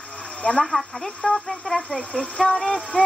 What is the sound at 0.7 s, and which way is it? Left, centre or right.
Speech, centre.